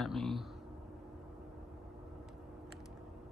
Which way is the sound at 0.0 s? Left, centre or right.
Centre.